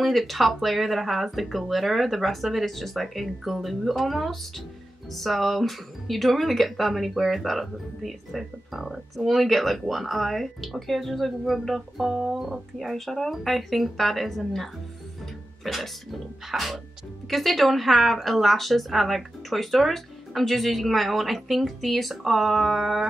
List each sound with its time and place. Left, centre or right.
0.0 s speech: centre